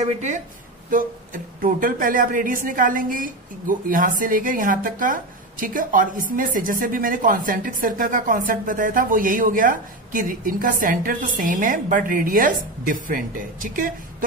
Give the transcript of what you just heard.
बेटे, तो टोटल पहले आप रेडियस निकालेंगे यहां से लेकर यहां तक का, ठीक है। और इसमें से जैसे भी मैंने कॉन्सेंट्रिक सर्कल का कॉन्सेप्ट बताया था वो यही हो गया कि इनका सेंटर तो सेम है but radius different है, ठीक है। तो।